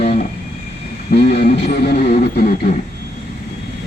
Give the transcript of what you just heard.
ഈ അനുശോചന യോഗത്തിലേക്ക്.